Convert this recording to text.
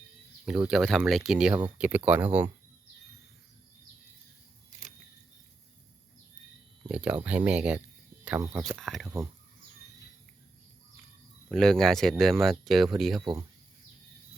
ไม่รู้จะเอาไปทำอะไรกินดีครับผมเก็บไปก่อนครับผม เดี๋ยวจะเอาไปให้แม่แกทำความสะอาดครับผม เลิกงานเสร็จเดินมาเจอพอดีครับผม